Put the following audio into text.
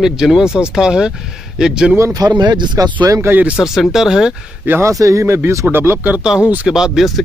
एक जेन्युइन संस्था है, एक जेन्युइन फर्म है जिसका स्वयं का ये रिसर्च सेंटर है। यहाँ से ही मैं बीज को डेवलप करता हूँ, उसके बाद देश के